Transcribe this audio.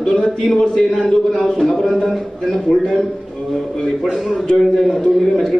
2003 वर्स येयना आनी जो पर्यंत हांव सुनापरान्तान तेन्ना full time reporter म्हणून जॉयन जायना तो मेरेन म्हाजे कडेन.